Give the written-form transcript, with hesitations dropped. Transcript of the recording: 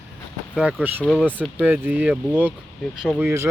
Також в велосипеді є блок. Якщо виїжджаєте.